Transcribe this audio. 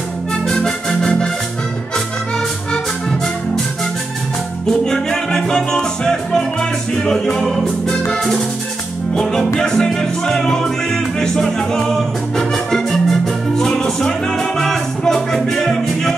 Tú muy bien me conoces como he sido yo, con los pies en el suelo, humilde y soñador. Solo soy nada más lo que pide mi Dios.